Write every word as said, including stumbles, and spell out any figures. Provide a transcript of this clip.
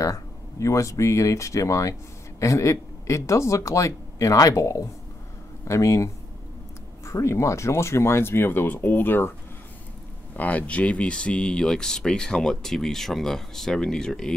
U S B and H D M I, and it, it does look like an eyeball. I mean, pretty much. It almost reminds me of those older uh, J V C like space helmet T Vs from the seventies or eighties.